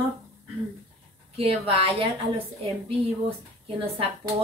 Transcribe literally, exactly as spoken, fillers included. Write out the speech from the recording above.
Que vayan a los en vivos, que nos apoyen.